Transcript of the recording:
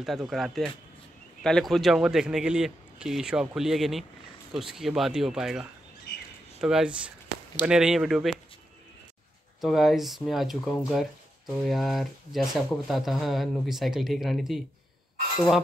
तो कराते हैं। पहले खुद जाऊंगा देखने के लिए कि शॉप खुली है कि नहीं, तो उसके बाद ही हो पाएगा। तो गाइस बने रहिए वीडियो पे। तो गाइस मैं आ चुका हूँ घर। तो यार जैसे आपको पता था, हाँ, अन्नू की साइकिल ठीक करानी थी, तो वहाँ।